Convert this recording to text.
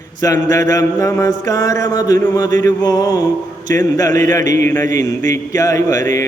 സന്തതം നമസ്കാരമതുനുമതിരുപോ ചെന്തളിരടീണ ചിന്തിക്കായി വരേ.